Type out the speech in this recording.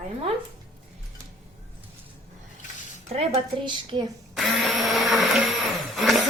Треба трішки.